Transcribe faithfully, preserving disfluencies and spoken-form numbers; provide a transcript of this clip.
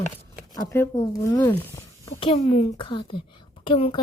앞에 부분은 포켓몬 카드, 포켓몬 카드.